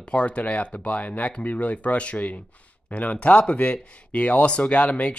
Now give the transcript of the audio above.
Part that I have to buy, and that can be really frustrating. And on top of it, you also got to make